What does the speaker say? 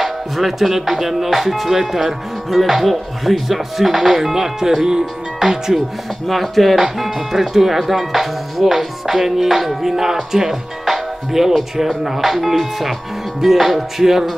V lete nebudem nosiť sveter, lebo hryza si môj materi piču mater, a preto ja dám tvoj stení nový náter. Bielo-čierna ulica, bielo-čierna.